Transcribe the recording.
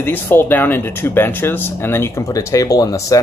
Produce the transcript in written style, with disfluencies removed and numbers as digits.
These fold down into two benches, and then you can put a table in the center.